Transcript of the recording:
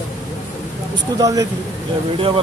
उसको डाल देती। ये वीडियो।